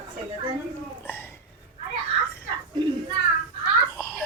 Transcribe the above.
ছেলেদের।